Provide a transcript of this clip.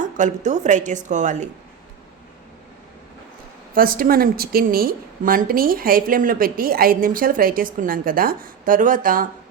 కలుపుతూ ఫ్రై చేసుకోవాలి. ఫస్ట్ మనం చికెన్ని మంటని హై ఫ్లేమ్లో పెట్టి 5 నిమిషాలు ఫ్రై చేసుకున్నాం కదా. తరువాత.